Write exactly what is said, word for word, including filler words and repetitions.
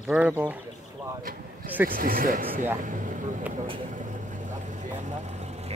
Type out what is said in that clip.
Convertible. sixty-six, yeah.